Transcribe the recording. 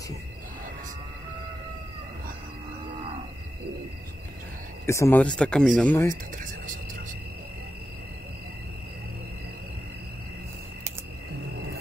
Esa madre está caminando, Está atrás de nosotros.